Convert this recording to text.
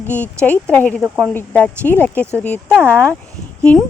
ಚೈತ್ರ ಹಿಡಿದುಕೊಂಡಿದ್ದ ಚೀಲಕ್ಕೆ ಸುರಿಯುತ್ತಾ. ಹಿಂಡಿ.